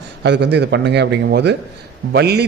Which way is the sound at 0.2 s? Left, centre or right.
Right.